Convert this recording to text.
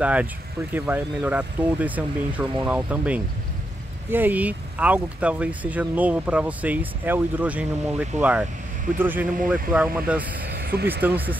Porque vai melhorar todo esse ambiente hormonal também. E aí, algo que talvez seja novo para vocês é o hidrogênio molecular. O hidrogênio molecular é uma das substâncias